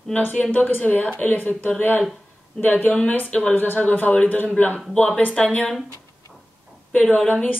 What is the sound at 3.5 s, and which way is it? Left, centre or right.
Speech, left.